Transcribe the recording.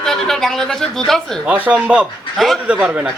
Litre বাংলাদেশের দুধ আছে? অসম্ভব, কেউ দিতে পারবে না।